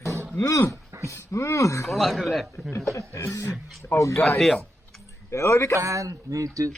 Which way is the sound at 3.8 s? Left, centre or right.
Left.